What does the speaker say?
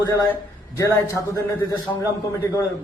জেলায় জেলায় ছাত্রদের নেতৃত্বে সংগ্রাম কমিটি।